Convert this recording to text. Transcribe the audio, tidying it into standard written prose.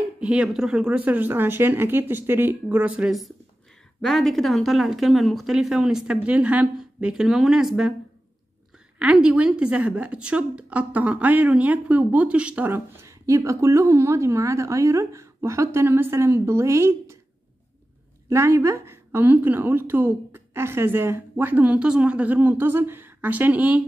هي بتروح ال groceries عشان أكيد تشتري groceries. بعد كده هنطلع الكلمة المختلفة ونستبدلها بكلمة مناسبة. عندي went ذهب، chopped قطع، iron يكوي، و bought اشترى. يبقى كلهم ماضي ما عدا iron. واحط أنا مثلا played لعبة، أو ممكن أقول took اخذ، واحدة منتظم واحدة غير منتظم، عشان إيه؟